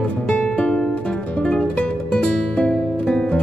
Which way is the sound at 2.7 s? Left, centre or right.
Centre.